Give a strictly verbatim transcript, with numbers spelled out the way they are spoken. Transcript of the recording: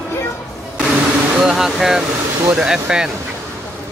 Tour Hakem, Tour de Eiffel.